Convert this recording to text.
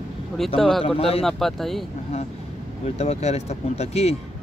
Ahorita vas a cortar una pata ahí. Ajá. Ahorita va a caer esta punta aquí.